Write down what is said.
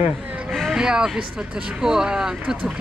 Ja, v bistvu težko, tudi v.